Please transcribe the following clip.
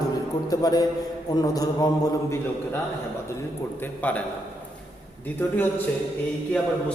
দলিল করতে পারে, অন্য ধর্মাবলম্বী লোকেরা হেবা দলিল করতে পারে না। দ্বিতীয়টি হচ্ছে, এই কি আবার